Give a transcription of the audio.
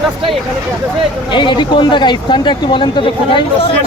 এটি কোন জায়গায়, স্থানটা একটু বলেন তো কোথায়?